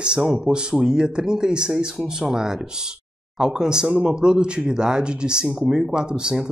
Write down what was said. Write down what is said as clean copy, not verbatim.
Possuía 36 funcionários, alcançando uma produtividade de 5.400